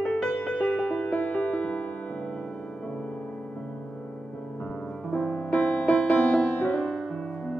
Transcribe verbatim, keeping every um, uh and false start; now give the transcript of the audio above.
(no speech)